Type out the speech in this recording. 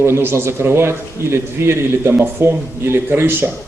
Нужно закрывать, или дверь, или домофон, или крыша.